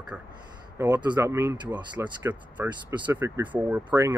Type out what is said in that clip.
Now, what does that mean to us? Let's get very specific before we're praying.